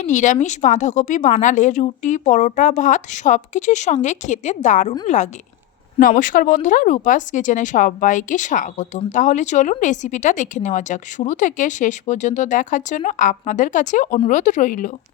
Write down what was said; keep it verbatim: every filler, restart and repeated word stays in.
নিরামিষ বাঁধাকপি বানালে রুটি, পরোটা, ভাত সব কিছুর সঙ্গে খেতে দারুণ লাগে। নমস্কার বন্ধুরা, রূপাস কিচেনে সবাইকে স্বাগতম। তাহলে চলুন রেসিপিটা দেখে নেওয়া যাক। শুরু থেকে শেষ পর্যন্ত দেখার জন্য আপনাদের কাছে অনুরোধ রইল।